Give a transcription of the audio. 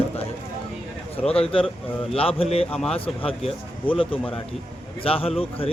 आहे. सर्वात आधी तर लाभले आम्हास भाग्य बोलतो मराठी, जाहलो खरे.